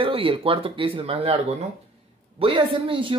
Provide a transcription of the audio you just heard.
Y el cuarto, que es el más largo, ¿no? Voy a hacer mención.